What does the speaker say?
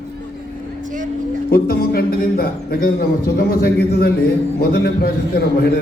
ಉತ್ತಮ ಕಂಠದಿಂದ, ಯಾಕಂದ್ರೆ ನಮ್ಮ ಸುಗಮ ಸಂಗೀತದಲ್ಲಿ ಮೊದಲನೇ ಪ್ರಾಶಸ್ತ್ಯ ನಮ್ಮ ಮಹಿಳೆಯರಿಗೆ.